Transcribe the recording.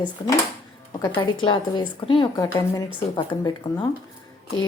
వేసుకుని ఒక తడి క్లాత్ వేసుకుని ఒక 10 మినిట్స్ పక్కన పెట్టుకుందాం. ఈ